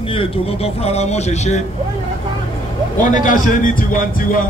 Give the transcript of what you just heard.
Ní ètò gangan fúnra ara wọn ṣe ṣe, wọ́n ní ká ṣe ní tiwantiwa.